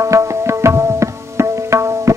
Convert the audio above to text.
(no speech)